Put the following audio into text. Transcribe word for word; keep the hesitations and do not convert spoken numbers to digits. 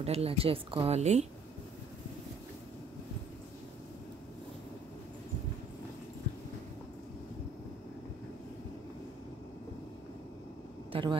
పౌడర్లా చేసుకోవాలి. తర్వాత.